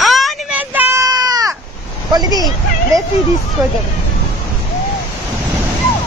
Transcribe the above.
অনিমেষ দা, বলি বেশি রিস্ক হয়ে যাবে।